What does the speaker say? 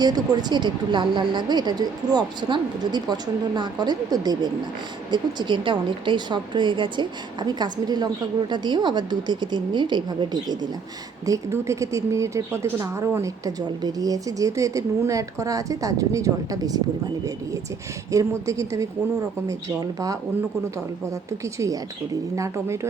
যেহেতু করেছি এটা একটু লাল লাল লাগবে, এটা যদি পুরো অপশনাল, যদি পছন্দ না করেন তো দেবেন না। দেখুন চিকেনটা অনেকটাই সফট হয়ে গেছে। আমি কাশ্মীরি লঙ্কা গুঁড়োটা দিয়েও আবার 2 থেকে 3 মিনিট এইভাবে ঢেকে দিলাম। 2 থেকে 3 মিনিটের পর দেখুন আরও অনেকটা জল বেরিয়েছে। যেহেতু এতে নুন অ্যাড করা আছে তার জন্যই জলটা বেশি পরিমাণে বেরিয়েছে। এর মধ্যে কিন্তু আমি কোনো রকমের জল বা অন্য কোনো তরল পদার্থ কিছুই অ্যাড করিনি, না টমেটো।